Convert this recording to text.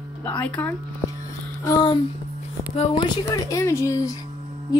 The icon. But once you go to images, you